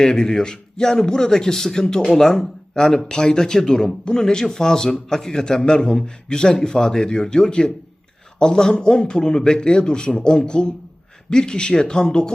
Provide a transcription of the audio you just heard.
Biliyor. Yani buradaki sıkıntı olan yani paydaki durum. Bunu Necip Fazıl hakikaten merhum güzel ifade ediyor. Diyor ki Allah'ın 10 pulunu bekleye dursun 10 kul, bir kişiye tam 9